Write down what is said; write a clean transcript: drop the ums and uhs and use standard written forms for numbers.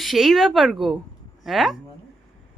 সেই ব্যাপার গো। হ্যাঁ।